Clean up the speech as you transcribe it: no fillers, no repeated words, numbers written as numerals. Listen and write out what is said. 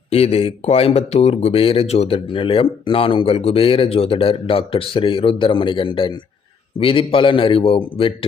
இது கோயம்புத்தூர் குபேர ஜோதிட நிலையம். நான் உங்கள் குபேர ஜோதிடர் டாக்டர் ஸ்ரீ ருத்ரமணிகண்டன். விதிப்பலன் அறிவோம், வெற்றி.